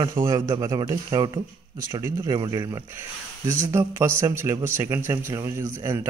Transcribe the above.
Who have the mathematics have to study the remedial math. This is the first sem syllabus. Second sem syllabus is.